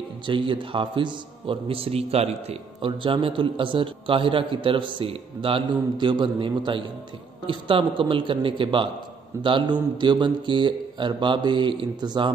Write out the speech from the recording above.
जय्यद हाफिज़ और मिस्री कारी थे और जामिअतुल अज़हर काहिरा की तरफ से दारुल उलूम देवबंद में मुतय्यन थे। इफ्ता मुकम्मल करने के बाद दारुल उलूम देवबंद के अरबाब इंतज़ाम।